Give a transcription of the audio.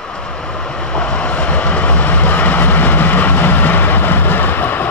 (no speech)